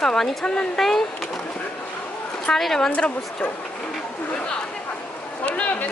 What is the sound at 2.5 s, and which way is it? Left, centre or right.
Speech, centre.